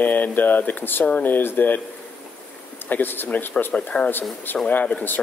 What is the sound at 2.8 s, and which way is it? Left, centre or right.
Speech, left.